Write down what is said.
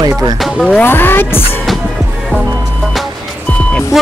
Wiper. What?